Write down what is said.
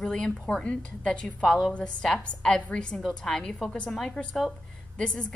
Really important that you follow the steps every single time you focus a microscope. This is